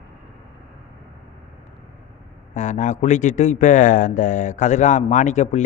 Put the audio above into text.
நான் குளிச்சுட்டு இப்போ அந்த மாணிக்க.